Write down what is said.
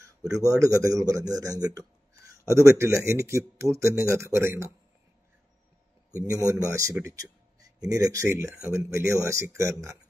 ഒരുപാട് കഥകൾ പറഞ്ഞു തരാൻ കിട്ടും. അത് പറ്റില്ല, എനിക്കിപ്പോൾ തന്നെ കഥ പറയണം. കുഞ്ഞുമോൻ വാശി പിടിച്ചു. ഇനി രക്ഷയില്ല, അവൻ വലിയ വാശിക്കാരനാണ്.